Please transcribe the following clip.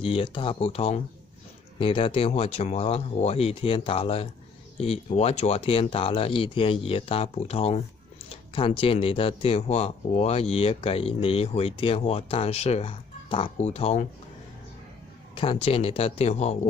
也打不通。你的电话怎么了？我昨天打了一天也打不通。看见你的电话，我也给你回电话，但是打不通。看见你的电话。